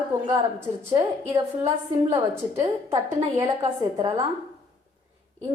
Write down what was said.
பொங்க ஆரம்பிச்சிருச்சு. இதை ஃபுல்லாக சிம்மில் வச்சுட்டு தட்டுன ஏலக்காய் சேர்த்துடலாம்.